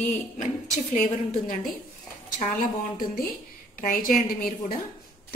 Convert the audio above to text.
మంచి ఫ్లేవర్ ఉంటుందండి, చాలా బాగుంటుంది. ట్రై చేయండి మీరు కూడా.